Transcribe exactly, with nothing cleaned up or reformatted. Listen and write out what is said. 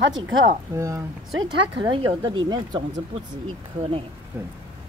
好几颗哦。对啊。所以它可能有的里面种子不止一颗呢。对。